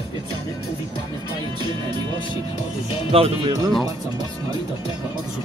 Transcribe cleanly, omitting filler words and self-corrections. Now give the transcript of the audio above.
Dał to mu jedną? No.